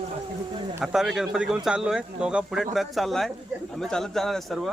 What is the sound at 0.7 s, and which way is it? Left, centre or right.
Speech, centre.